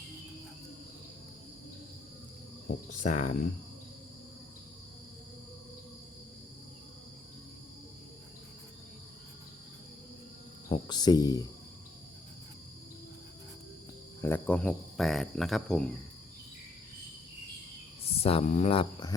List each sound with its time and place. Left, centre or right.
2.6 s cricket: left
10.7 s speech: centre
14.2 s speech: centre
18.0 s speech: left